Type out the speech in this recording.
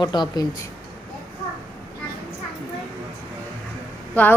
Top ପିନ୍ଧିଛି। ତ ଆଉ।